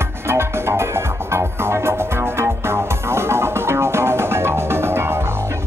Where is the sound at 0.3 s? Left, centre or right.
Right.